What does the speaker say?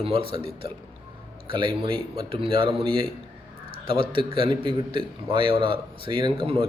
பெருமாள் சந்தித்தல். கலைமுனி மற்றும் ஞானமுனியை தவத்துக்கு அனுப்பிவிட்டு மாயவனார் ஸ்ரீரங்கம் நோக்கி.